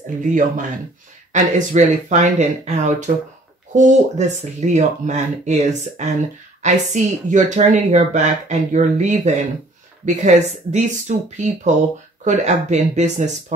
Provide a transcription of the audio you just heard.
Leo man, and is really finding out who this Leo man is. And I see you're turning your back and you're leaving because these two people could have been business.